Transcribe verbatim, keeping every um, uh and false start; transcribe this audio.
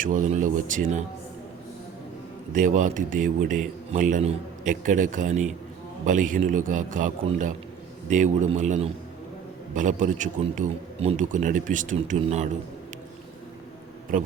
శోధనలు వచ్చినా దేవాతి దేవుడే మనలను ఎక్కడ కానీ బలహీనులుగా కాకుండా దేవుడు మనలను బలపరుచుకుంటూ ముందుకు నడిపిస్తుంటున్నాడు. ప్రభు.